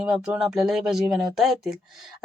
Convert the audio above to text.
वापरून आपल्याला हे भजी बनवता येतील.